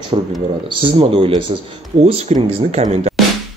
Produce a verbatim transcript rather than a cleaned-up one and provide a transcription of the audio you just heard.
Tushirib yuboradi. Siz nima deb o'ylaysiz? O'z fikringizni kommentariy.